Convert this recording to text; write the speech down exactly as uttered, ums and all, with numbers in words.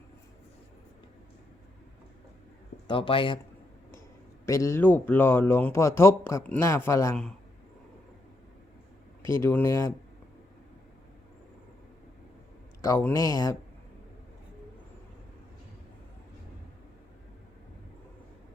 ต่อไปครับ เป็นรูปหล่อหลวงพ่อทบครับหน้าฝรั่ง พี่ดูเนื้อ เก่าแน่ครับ